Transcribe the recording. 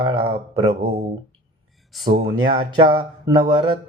प्रभू. सोन्याच्या नवरत्न.